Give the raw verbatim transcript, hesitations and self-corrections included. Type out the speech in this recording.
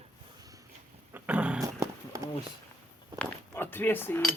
Ось отвесы є.